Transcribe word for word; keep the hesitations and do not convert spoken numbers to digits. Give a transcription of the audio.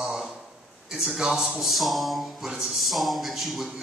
Uh, it's a gospel song, but it's a song that you would